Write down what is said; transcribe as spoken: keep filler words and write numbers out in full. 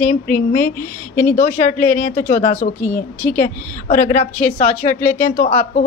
Same print में, यानी दो शर्ट ले रहे हैं तो चौदह सौ की है, ठीक है। और अगर आप छः सात शर्ट लेते हैं तो आपको।